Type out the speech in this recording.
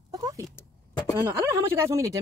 of coffee. I don't know how much you guys want me to